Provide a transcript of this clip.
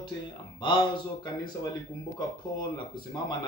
Ambazo kanisa walikumbuka Paul na kusimama na.